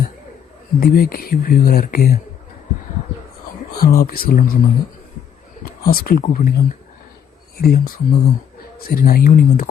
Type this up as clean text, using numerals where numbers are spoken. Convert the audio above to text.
திவ்யாக்கு ஃபீவராக இருக்குது, அதனால் ஆஃபீஸ் சொல்லணும்னு சொன்னாங்க. ஹாஸ்பிட்டல் கூப்பிட்டு இல்லைன்னு சொன்னதும் சரி நான் ஈவினிங் வந்து.